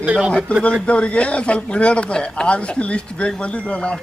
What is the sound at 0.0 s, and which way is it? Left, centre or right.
Speech, centre.